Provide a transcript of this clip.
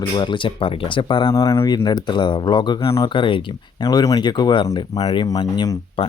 പോകാറുള്ളത് ചെപ്പാറയ്ക്കാണ്. ചെപ്പാറ എന്ന് പറയുന്ന വീടിന്റെ അടുത്തുള്ളതാണ്. വ്ളോഗൊക്കെ കാണുന്നവർക്ക് അറിയായിരിക്കും. ഞങ്ങൾ 1 മണിക്കൊക്കെ പോകാറുണ്ട്. മഴയും മഞ്ഞും.